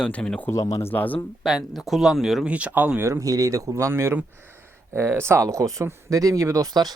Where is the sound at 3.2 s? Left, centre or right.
Right.